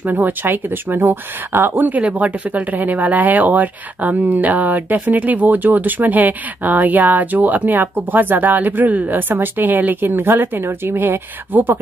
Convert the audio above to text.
हो, अच्छाई के दुश्मन हो, उनके लिए बहुत डिफिकल्ट रहने वाला है। और डेफिनेटली वो जो दुश्मन है या जो अपने आप को बहुत ज़्यादा लिबरल समझते हैं लेकिन गलत एनर्जी में है, वो पकड़े।